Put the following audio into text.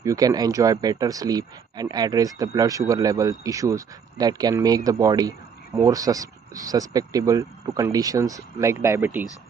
You can enjoy better sleep and address the blood sugar level issues that can make the body more susceptible to conditions like diabetes.